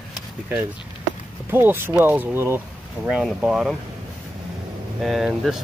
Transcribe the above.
Because the pool swells a little around the bottom, and this